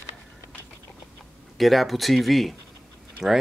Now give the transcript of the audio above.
Get Apple TV, right?